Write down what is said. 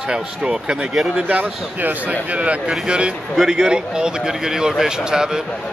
Retail store. Can they get it in Dallas? Yes, they can get it at Goody Goody. Goody Goody? All the Goody Goody locations have it.